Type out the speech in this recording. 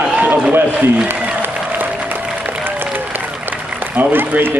Of Westies. Always great to